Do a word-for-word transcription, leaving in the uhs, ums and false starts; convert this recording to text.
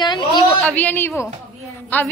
Evo, Avi and Evo.